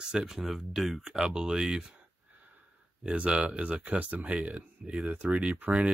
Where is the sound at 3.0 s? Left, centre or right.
Centre.